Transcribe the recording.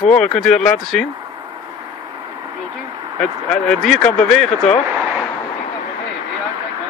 Voren, kunt u dat laten zien? Bedoelt u? Het dier kan bewegen, toch? Het dier kan bewegen, ja, kijk maar.